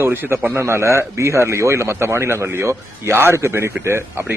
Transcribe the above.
ஒரு விஷயத்த பண்ணனால பீகார்லயோ இல்ல மத்த மாநிலங்கள்லயோ யாருக்கு பெனிஃபிட்? அப்படி.